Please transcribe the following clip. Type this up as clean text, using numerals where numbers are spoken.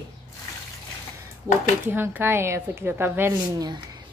Vou ter que arrancar essa que já tá velhinha.